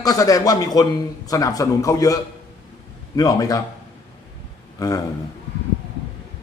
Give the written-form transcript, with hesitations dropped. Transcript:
ก็แสดงว่ามีคนสนับสนุนเขาเยอะ นึกออกไหมครับ เออ